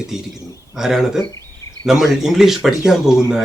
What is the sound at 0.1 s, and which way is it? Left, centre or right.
Speech, centre.